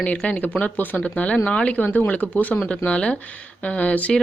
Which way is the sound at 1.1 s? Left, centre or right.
Left.